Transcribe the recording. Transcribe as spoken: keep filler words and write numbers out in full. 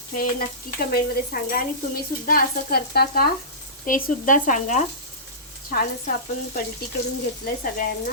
हे नक्की कमेंटमध्ये सांगा आणि तुम्ही सुद्धा असं करता का ते सुद्धा सांगा. छान असं आपण पलटी करून घेतलंय सगळ्यांना.